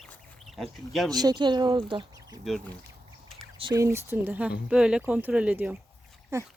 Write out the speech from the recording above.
Herkül gel buraya. Şeker orada. Gördüm. Şeyin üstünde. Heh, böyle kontrol ediyorum. Heh.